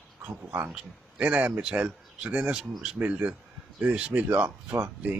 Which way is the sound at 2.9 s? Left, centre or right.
Right.